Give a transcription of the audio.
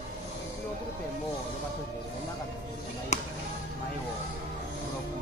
うちのブルペンも伸ばしといて、けど、中で少し前をブロック。